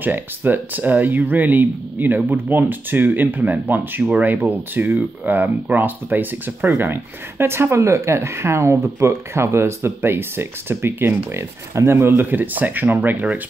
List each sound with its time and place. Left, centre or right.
0.0 s speech: right
7.8 s speech: right